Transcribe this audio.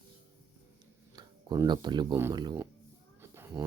కొండపల్లి బొమ్మలు.